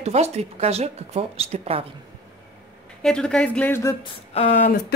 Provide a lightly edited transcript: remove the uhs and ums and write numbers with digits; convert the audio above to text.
Това ще ви покажа какво ще правим. Ето така изглеждат.